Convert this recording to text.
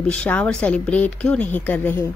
Shower celebrate क्यों नहीं कर रहे?